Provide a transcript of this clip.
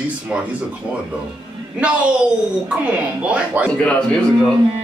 He's smart. He's a corn though. No, come on, boy. Why? Some good ass music though.